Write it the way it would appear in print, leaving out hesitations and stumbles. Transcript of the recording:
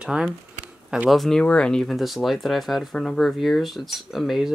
Time. I love Neewer, and even this light that I've had for a number of years, it's amazing.